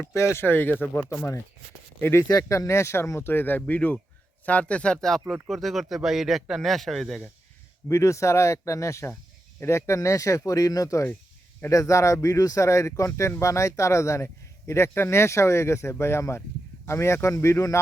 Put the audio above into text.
পেশা হয়ে গেছে বর্তমানে। এটি হচ্ছে একটা নেশার মতো হয়ে যায়। ভিডিও ছাড়তে ছাড়তে, আপলোড করতে করতে ভাই এটা একটা নেশা হয়ে যায়। ভিডিও ছাড়া একটা নেশা, এটা একটা নেশায় পরিণত হয়। এটা যারা ভিডিও ছাড়া কন্টেন্ট বানায় তারা জানে, এটা একটা নেশা হয়ে গেছে ভাই আমার। আমি এখন ভিডিও না।